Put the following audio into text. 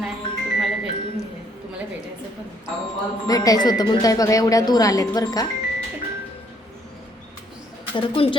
नाही, तुम्हाला भेटून घ्या, तुम्हाला भेटायचं पण. भेटायचं होतं म्हणून ताई बघा एवढ्या दूर आलेत बरं का. तर कुंच.